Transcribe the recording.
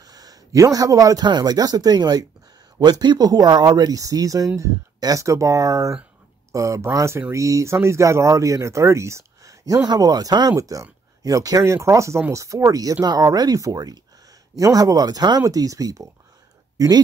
You don't have a lot of time. Like, that's the thing. Like, with people who are already seasoned, Escobar, Bronson Reed, some of these guys are already in their 30s. You don't have a lot of time with them. You know, Karrion Kross is almost 40, if not already 40. You don't have a lot of time with these people. You need